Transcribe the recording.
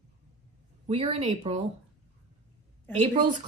We are in April. April's